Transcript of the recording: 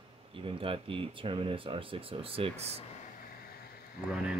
Even got the Terminus R606 running.